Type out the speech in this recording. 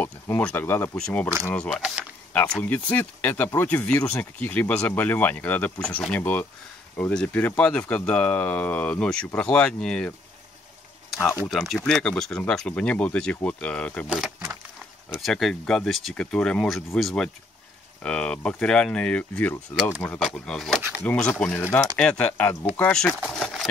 Ну, можно так, да, допустим, образно назвать. А фунгицид — это против вирусных каких-либо заболеваний. Когда, допустим, чтобы не было вот эти перепадов, когда ночью прохладнее, а утром теплее, как бы, скажем так, чтобы не было вот этих вот, как бы, всякой гадости, которая может вызвать бактериальные вирусы, да, вот можно так вот назвать. Думаю, запомнили, да? Это от букашек.